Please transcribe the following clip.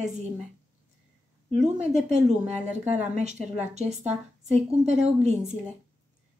Grezime. Lume de pe lume alerga la meșterul acesta să-i cumpere oglinzile.